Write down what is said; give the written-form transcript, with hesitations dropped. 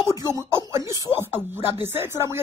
Ɔmo di ɔmo ani so awurade sɛ ɛtena mo yɛ.